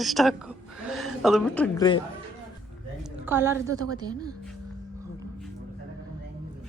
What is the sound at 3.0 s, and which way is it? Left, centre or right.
A woman's voice, centre.